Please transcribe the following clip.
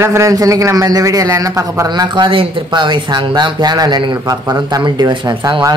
Hello friends, இன்றைக்கி நம்ம இந்த வீடியோவில் என்ன பார்க்க போகிறோம்னா கோதையின் திருப்பாவை சாங் தான். பியானோவில் நீங்கள் பார்க்க போகிறோம். Tamil devotional song. வாங்க.